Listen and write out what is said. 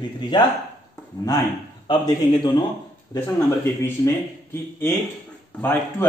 3 3 जा 9। अब देखेंगे दोनों रेशनल नंबर के बीच में कि 8/12।